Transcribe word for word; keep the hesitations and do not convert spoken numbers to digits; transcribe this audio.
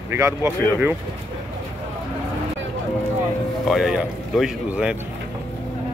Obrigado, boa feira, viu? Olha aí, ó. Dois de duzentos.